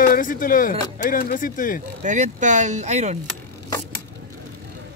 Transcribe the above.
Resístelo. Iron, resiste. Revienta el Iron.